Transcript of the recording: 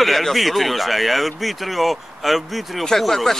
È arbitrio, sai, è arbitrio, arbitrio cioè, puro.